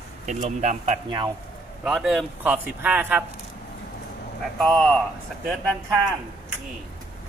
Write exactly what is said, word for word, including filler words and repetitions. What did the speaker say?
เป็นรมดำปัดเงา ล้อเดิมขอบ สิบห้า ครับ แล้วก็สเกิร์ตด้านข้างนี่